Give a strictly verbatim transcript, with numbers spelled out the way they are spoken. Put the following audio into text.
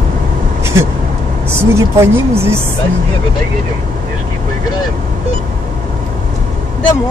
Судя по ним, здесь... До снега доедем, снежки поиграем. Домой.